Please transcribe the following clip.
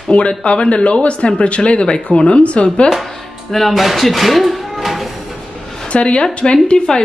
உங்களோட அவன் லோவஸ்ட் டெம்பரேச்சரில் இதை வைக்கணும். ஸோ இப்போ இதை நான் வச்சுட்டு சரியாக 25.